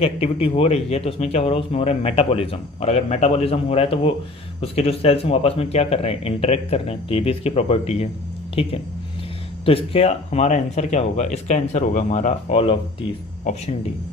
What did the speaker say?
Activity हो रही है तो उसमें क्या हो रहा है, उसमें हो रहा है मेटाबॉलिज्म, और अगर मेटाबॉलिज्म हो रहा है तो वो उसके जो सेल्स हैं वो आपस में क्या कर रहे हैं, इंटरेक्ट कर रहे हैं, तो ये भी इसकी प्रॉपर्टी है, ठीक है। तो इसका हमारा आंसर क्या होगा, इसका आंसर होगा हमारा all of these, option D.